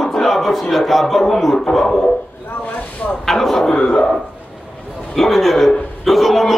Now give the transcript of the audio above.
Tira ba fiila ka ba wum o tiba ŋɔ. Alhamdulillah. Ŋuni nyɛli di zuɣu ŋun.